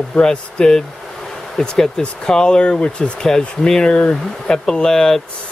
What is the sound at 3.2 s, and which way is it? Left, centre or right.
Speech, centre.